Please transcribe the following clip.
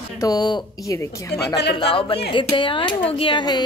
तो ये देखिए हमारा पुलाव बनके तैयार हो गया है।